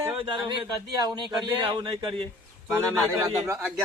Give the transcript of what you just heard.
અમે કદી આવું નહીં કરીએ. કદી આવું નહીં કરીએ. ચોરી નહીં પણ મારી વાત કરીએ. સાંભળો.